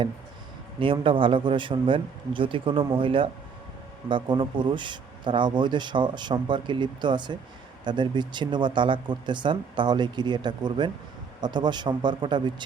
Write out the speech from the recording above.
নিয়মটা ভালো করে শুনবেন। যদি কোনো মহিলা বা কোনো পুরুষ তারা অবৈধ সম্পর্কে লিপ্ত আছে, তাদের বিচ্ছিন্ন বা তালাক করতে চান, তাহলে এই ক্রিয়াটা করবেন। অথবা সম্পর্কটা বিচ্ছিন্ন।